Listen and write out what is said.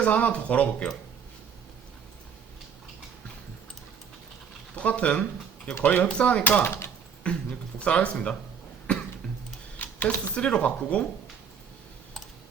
하나 더 걸어볼게요. 똑같은, 이거 거의 흡사하니까 이렇게 복사하겠습니다. 테스트 3로 바꾸고.